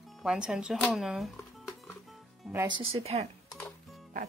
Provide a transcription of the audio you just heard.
完成之后呢，我们来试试看，把